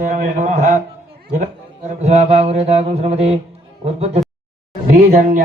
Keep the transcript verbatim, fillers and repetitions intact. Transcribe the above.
శ్రీమతి ఉద్బుద్ధ బీజన్య.